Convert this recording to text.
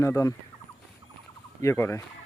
বিনোদন ইয়ে করে।